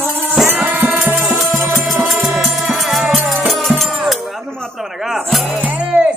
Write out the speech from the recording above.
రాజు మాత్రం అనగా.